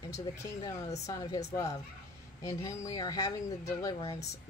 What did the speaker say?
into the kingdom of the Son of his love, in whom we are having the deliverance,